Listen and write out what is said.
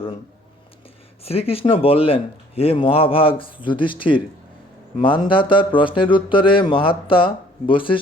শ্রীকৃষ্ণ বললেন, হে মহাভাগ যুধিষ্ঠির, মান্ধাতার প্রশ্নের উত্তরে মহাত্মা বশিষ্ঠ।